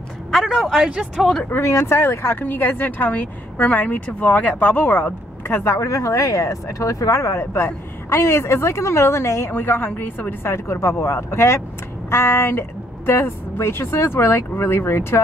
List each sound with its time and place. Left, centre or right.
0.3 s a man's voice: centre
1.6 s speech: left
9.5 s a woman's voice: left
10.5 s speech: left